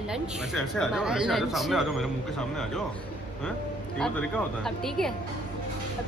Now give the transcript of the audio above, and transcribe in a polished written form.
Lunch ऐसे ऐसे आ जाओ, ऐसे आ जाओ, सामने आ जाओ, मेरे मुंह के सामने आ जाओ। हैं? ये वो तरीका होता है। अब ठीक है।